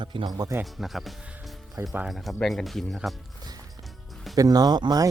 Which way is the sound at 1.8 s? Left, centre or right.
Right.